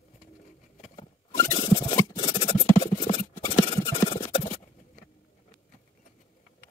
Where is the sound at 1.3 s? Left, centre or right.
Centre.